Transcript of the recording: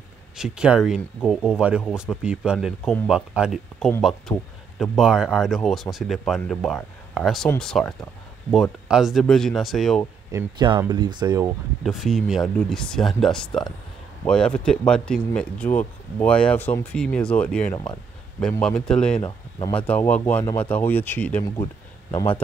she carrying go over the house, my people, and then come back to the bar, or the house must deh pon the bar or some sort of. But as the bredrin a seh, yo, him can't believe seh, yo, the female do this, yuh understand? Boy, yuh haffi tek bad things mek joke. Boy, yuh have some females out there, yuh know, man. Memba mi tell yuh, yuh know, no matter what gwaan, no matter how yuh treat dem good, no matter